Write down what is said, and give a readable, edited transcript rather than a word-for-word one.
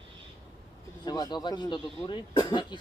Przeładować to do góry.